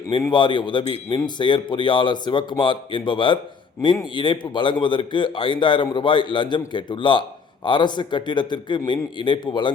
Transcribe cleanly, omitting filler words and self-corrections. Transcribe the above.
மின்வாரிய உதவி மின் செயற்பொறியாளர் சிவக்குமார் என்பவர் மின் இணைப்பு வழங்குவதற்கு 5000 ரூபாய் லஞ்சம் கேட்டுள்ளார். அரசு கட்டிடத்திற்கு மின் இணைப்பு வழங்க.